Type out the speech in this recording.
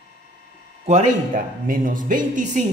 40 menos 25.